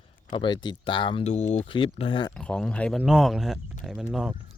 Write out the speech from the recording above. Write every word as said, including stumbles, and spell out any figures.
เข้าไปติดตามดูคลิปนะฮะของไทยบ้านนอกนะฮะไทยบ้านนอก